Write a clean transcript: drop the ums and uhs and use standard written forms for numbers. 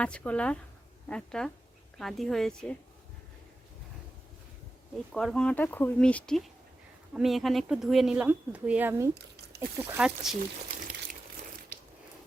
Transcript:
কাঁচকলার একটা কাঁদি হয়েছে। এই করভাঙাটা খুবই মিষ্টি। আমি এখানে একটু ধুয়ে নিলাম, ধুয়ে আমি একটু খাচ্ছি।